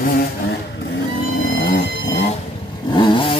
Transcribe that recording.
(no speech)